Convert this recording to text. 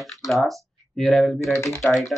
Class. Here I will be writing title.